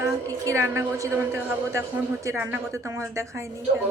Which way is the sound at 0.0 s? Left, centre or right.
Centre.